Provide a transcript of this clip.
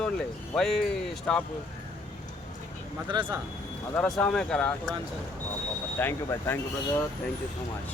Only. Why stop? Madrasa. मदरसा में करा। Quran Sharif. Thank you bhai, thank you brother, thank you so much.